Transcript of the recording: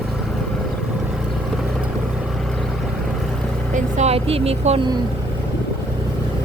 เป็นซอยที่มีคน